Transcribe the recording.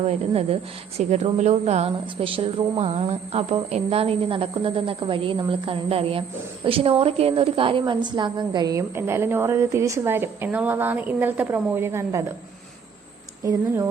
വരുന്നത്. Secret റൂമിലോട്ടാണ്, special റൂമാണ്. അപ്പം എന്താണ് ഇനി നടക്കുന്നതെന്നൊക്കെ വഴി നമ്മൾ കണ്ടറിയാം. പക്ഷെ നോറയ്ക്ക് എന്നൊരു കാര്യം മനസ്സിലാക്കാൻ കഴിയും. എന്തായാലും നോറ ഇത് തിരിച്ചു വരും എന്നുള്ളതാണ് ഇന്നലത്തെ പ്രൊമോയിൽ കണ്ടത്. ഇരുന്ന്.